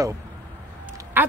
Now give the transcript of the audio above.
I